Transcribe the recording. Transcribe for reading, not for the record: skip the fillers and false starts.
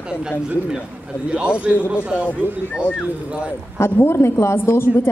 Dann keinen Sinn mehr. Also die Auslese muss da auch wirklich Auslese sein. Отборный класс должен быть.